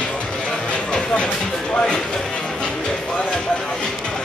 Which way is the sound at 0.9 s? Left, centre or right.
Left.